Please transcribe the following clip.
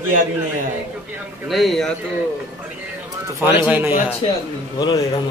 आदमी नहीं है। नहीं, यहाँ तो तूफानी भाई नहीं है। बोलो रे।